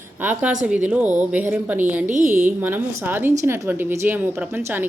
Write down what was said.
ఆకాశ వీధిలో విహరింపనీయండి. మనము సాధించినటువంటి విజయము ప్రపంచానికి.